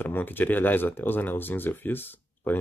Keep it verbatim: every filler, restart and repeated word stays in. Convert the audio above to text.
Mão aqui de areia. Aliás, até os anelzinhos eu fiz. Podem